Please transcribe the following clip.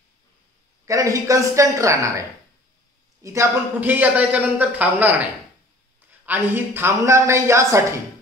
कारण ही कन्स्टंट राहणार आहे. इथे आपण कुठेही आता याच्यानंतर थांबणार नाही आणि ही थांबणार नाही यासाठी.